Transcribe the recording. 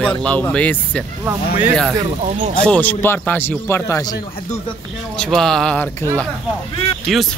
اللهم يسر. اللهم يسر الأمور. خوش partager و partager. واحد دوزات صغيرة. تبارك الله. يوسف.